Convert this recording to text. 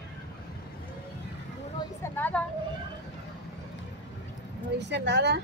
No, no hice nada. No hice nada.